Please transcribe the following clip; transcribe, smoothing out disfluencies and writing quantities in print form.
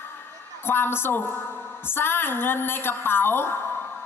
ความสุข สร้างเงินในกระเป๋า